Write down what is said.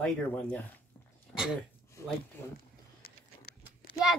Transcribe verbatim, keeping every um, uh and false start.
Lighter one, yeah. The light one. Yeah.